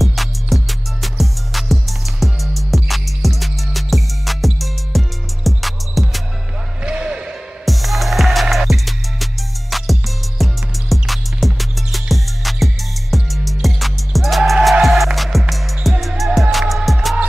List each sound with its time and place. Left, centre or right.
0.0 s music: centre
6.8 s music: right
7.6 s music: centre